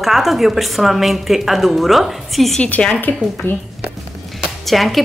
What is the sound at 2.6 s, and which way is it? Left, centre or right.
Speech, left.